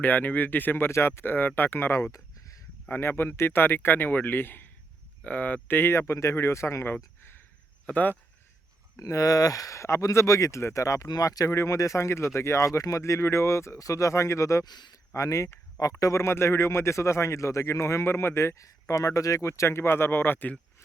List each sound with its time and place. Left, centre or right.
0.0 s speech: left
2.1 s a sound: left
2.9 s speech: left
5.6 s speech: left
7.9 s speech: left
9.0 s speech: left
11.9 s speech: left
15.8 s speech: left
18.1 s speech: left
18.5 s speech: left